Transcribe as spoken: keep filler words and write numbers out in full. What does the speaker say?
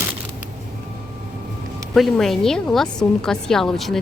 Пельмені ласунка з яловичини.